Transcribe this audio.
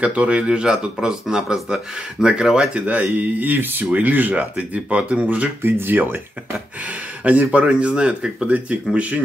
Которые лежат тут просто-напросто на кровати, да, и все, и лежат. И типа, ты мужик, ты делай. Они порой не знают, как подойти к мужчине.